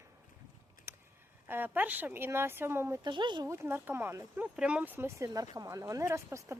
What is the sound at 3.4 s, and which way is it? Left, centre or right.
Speech, right.